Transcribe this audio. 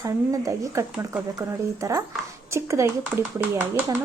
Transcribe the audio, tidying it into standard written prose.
ಸಣ್ಣದಾಗಿ ಕಟ್ ಮಾಡ್ಕೋಬೇಕು. ನೋಡಿ, ಈ ಥರ ಚಿಕ್ಕದಾಗಿ ಪುಡಿ ಪುಡಿಯಾಗಿ ನಾನು.